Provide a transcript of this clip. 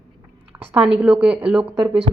स्थानिक लोकतर्फे.